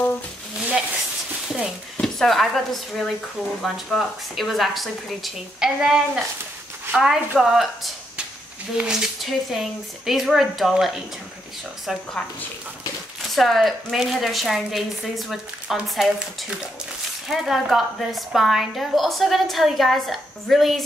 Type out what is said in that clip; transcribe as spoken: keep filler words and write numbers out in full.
Next thing. So I got this really cool lunchbox. It was actually pretty cheap. And then I got these two things. These were a dollar each, I'm pretty sure, so quite cheap. So me and Heather are sharing these. These were on sale for two dollars. Heather got this binder. We're also going to tell you guys really easy.